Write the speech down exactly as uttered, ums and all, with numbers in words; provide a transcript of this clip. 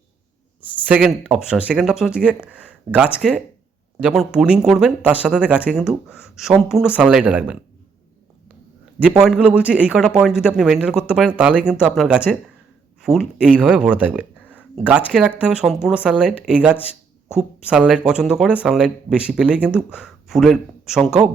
Second option second option হচ্ছে গিয়ে গাছকে যেমন প্রুনিং করবেন, তার সাথে সাথে গাছকে কিন্তু সম্পূর্ণ সানলাইটে রাখবেন। যে পয়েন্টগুলো বলছি, এই কটা পয়েন্ট যদি আপনি মেনটেন করতে পারেন, তাহলে কিন্তু আপনার গাছে ফুল এইভাবে ভরে থাকবে। গাছকে রাখতে হবে সম্পূর্ণ সানলাইট। এই গাছ খুব সানলাইট পছন্দ করে, সানলাইট বেশি পেলেই কিন্তু ফুলের সংখ্যাও।